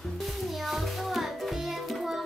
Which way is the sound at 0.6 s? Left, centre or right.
Centre.